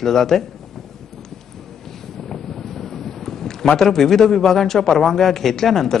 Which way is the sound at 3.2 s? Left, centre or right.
Centre.